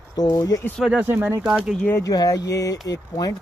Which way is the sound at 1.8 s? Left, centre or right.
Left.